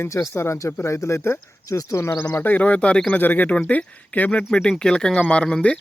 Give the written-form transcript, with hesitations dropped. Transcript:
ఏం చేస్తారని చెప్పి రైతులైతే చూస్తూ ఉన్నారనమాట. 20 తారీఖున జరిగేటువంటి కేబినెట్ మీటింగ్ కీలకంగా మారనుంది.